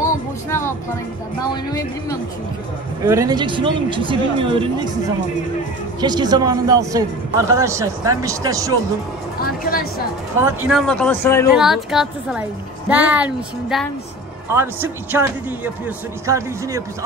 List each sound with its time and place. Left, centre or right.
0.5 s music: centre
1.5 s speech: centre
3.0 s speech: centre
5.9 s speech: centre
9.4 s speech: left
10.7 s speech: centre
11.5 s speech: centre